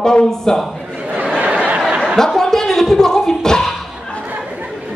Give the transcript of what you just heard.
Bouncer. Nakwambia nilipigwa kofi pa!